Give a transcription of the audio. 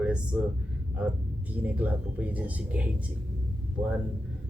वेळेस 3-1 लाख रुपये एजन्सी घ्यायची, पण.